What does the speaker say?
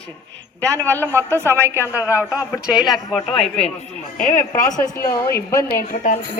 దానివల్ల మొత్తం సమైక్యాంధ్ర రావటం, అప్పుడు చేయలేకపోవటం అయిపోయింది. ఏమి ప్రాసెస్లో ఇబ్బంది ఏంటడానికి.